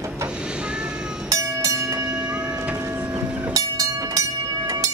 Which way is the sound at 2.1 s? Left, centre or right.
Centre.